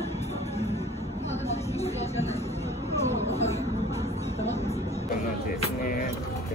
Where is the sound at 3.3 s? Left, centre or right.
Left.